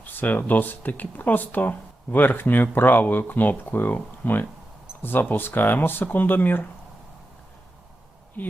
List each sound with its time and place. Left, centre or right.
0.0 s speech: left